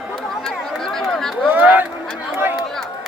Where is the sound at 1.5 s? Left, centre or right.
Right.